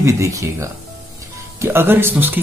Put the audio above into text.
भी देखिएगा कि अगर इस नुस्खे।